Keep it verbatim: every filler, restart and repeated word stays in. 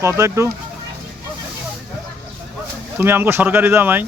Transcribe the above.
কত একটু? তুমি আমাকে সরকারি জামাই।